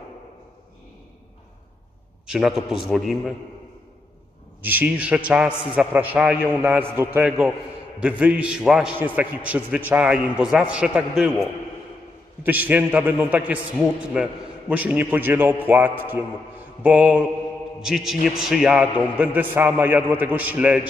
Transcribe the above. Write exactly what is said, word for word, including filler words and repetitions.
Czy na to pozwolimy? Dzisiejsze czasy zapraszają nas do tego, by wyjść właśnie z takich przyzwyczajeń, bo zawsze tak było. I te święta będą takie smutne, bo się nie podzielę opłatkiem, bo dzieci nie przyjadą, będę sama jadła tego śledzia.